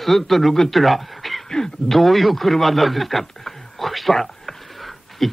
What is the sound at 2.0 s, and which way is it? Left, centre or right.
A man's voice, centre.